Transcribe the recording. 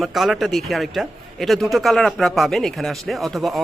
কালারটা দেখি আরেকটা, এটা দুটো কালার আপনারা পাবেন এখানে আসলে, অথবা।